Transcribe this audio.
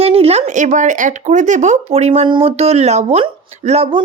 নিলাম। এবার অ্যাড করে দেব পরিমাণ মতো লবণ। লবণ।